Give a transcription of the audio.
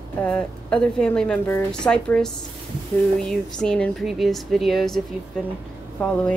Other family member, Cypress, who you've seen in previous videos if you've been following.